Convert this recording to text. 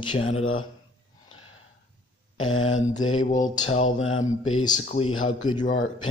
Canada, and they will tell them basically how good you are at